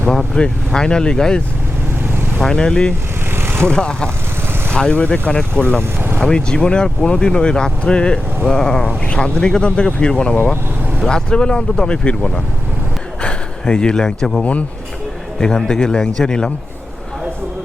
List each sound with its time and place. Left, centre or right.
0.1 s speech: centre
2.4 s speech: centre
3.3 s vehicle: right
3.7 s speech: centre